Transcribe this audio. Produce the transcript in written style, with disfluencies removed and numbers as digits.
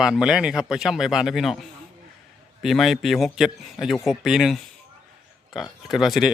บ้านมื้อแลงนี่ครับไปช่ำไปบ้านนะพี่น้อง ปีใหม่ปี67อายุครบปีหนึ่ง ก็เกิดว่าสิได้